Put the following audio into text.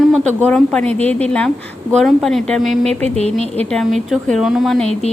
মতো গরম পানি দিয়ে দিলাম। গরম পানিটা আমি মেপে দিইনি, এটা আমি চোখের অনুমানেই দিয়ে।